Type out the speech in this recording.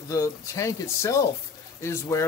The tank itself is where